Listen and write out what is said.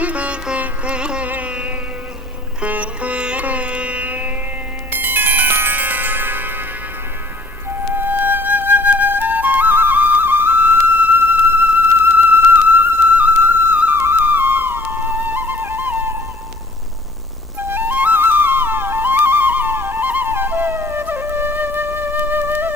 (no speech)